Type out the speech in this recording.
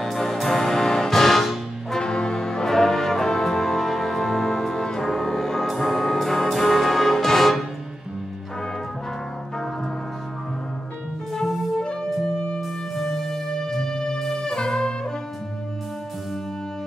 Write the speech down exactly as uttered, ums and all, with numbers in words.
(no speech)